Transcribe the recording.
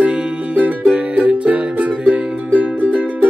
Bad times today.